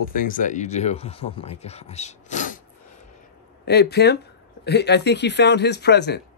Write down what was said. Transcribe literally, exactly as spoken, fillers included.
Things that you do. Oh my gosh. Hey, Pimp. I think he found his present.